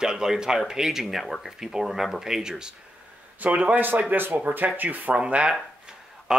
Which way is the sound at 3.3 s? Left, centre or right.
Right.